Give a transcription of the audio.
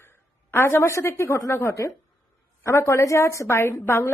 আজ আমার সাথে একটি ঘটনা ঘটে। আমার কলেজে আজ বাংলা।